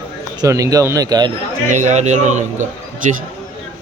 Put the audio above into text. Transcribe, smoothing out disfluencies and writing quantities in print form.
చూడండి, ఇంకా ఉన్నాయి కాయలు, చిన్న కాయలు ఉన్నాయి ఇంకా వచ్చేసి.